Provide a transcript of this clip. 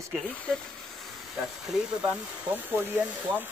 Gerichtet, das Klebeband vom Polieren, vorm